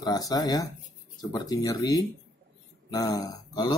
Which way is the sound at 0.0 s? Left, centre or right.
Centre.